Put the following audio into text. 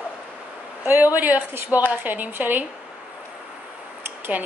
היום אני הולכת לשמור על האחיינים שלי, כי אני